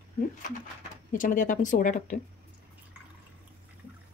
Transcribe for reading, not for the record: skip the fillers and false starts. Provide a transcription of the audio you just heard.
ह्याच्यामध्ये आता आपण सोडा टाकतोय.